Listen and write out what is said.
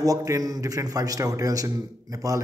Worked in different five-star hotels in Nepal.